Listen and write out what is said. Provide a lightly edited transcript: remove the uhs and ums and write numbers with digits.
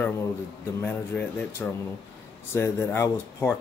The manager at that terminal said that I was parking.